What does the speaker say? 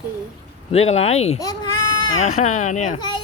เลขอะไร เลข5 เนี่ย ไม่ใช่